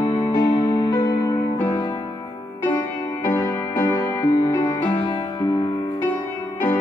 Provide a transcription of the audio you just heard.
(no speech)